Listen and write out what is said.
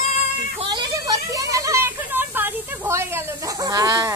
কলেজে ভর্তি হয়ে গেল, এখন আর বাড়িতে ভয় গেল না। হ্যাঁ।